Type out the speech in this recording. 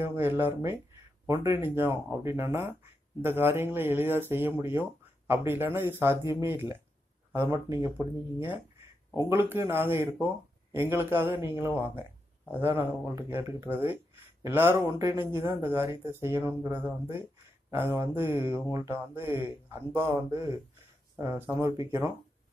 எல்லாருமே ஒன்றிணைஞ்சோம் அப்படின்னா இந்த காரியங்களை எளிதாக செய்ய முடியும். அப்படி இல்லைன்னா இது சாத்தியமே இல்லை. அதை மட்டும் நீங்கள் புரிஞ்சுக்கிங்க. உங்களுக்கு நாங்கள் இருக்கோம், எங்களுக்காக நீங்களும் வாங்க. அதுதான் நாங்கள் உங்கள்கிட்ட கேட்டுக்கிட்டுறது. எல்லாரும் ஒன்றிணைஞ்சு தான் இந்த காரியத்தை செய்யணுங்கிறத வந்து நாங்கள் வந்து உங்கள்கிட்ட வந்து அன்பாக வந்து சமர்ப்பிக்கிறோம்.